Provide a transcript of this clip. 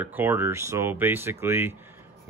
Quarters. So basically